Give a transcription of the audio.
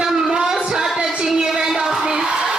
The most heart-touching event of the